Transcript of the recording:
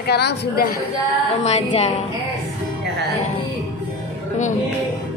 Sekarang sudah remaja.